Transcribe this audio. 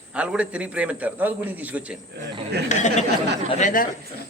వాళ్ళు కూడా తిరిగి ప్రేమిస్తారు. తర్వాత గుడికి తీసుకొచ్చాను. అదేనా?